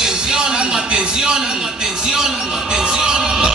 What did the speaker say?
Atención, atención, atención, atención.